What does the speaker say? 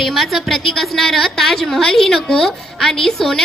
प्रेमाचं प्रतीक असणारं ताजमहलही नको आणि सोन्या.